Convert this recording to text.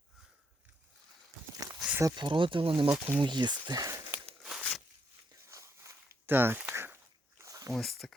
Все породило, нема кому їсти. Так. Ось така.